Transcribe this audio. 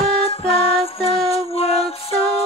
Above the world so.